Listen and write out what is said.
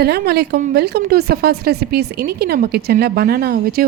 அஸ்ஸலாமு அலைக்கும், welcome to Safa's recipes. இன்றைக்கி நம்ம கிச்சனில் பனானாவை வச்சு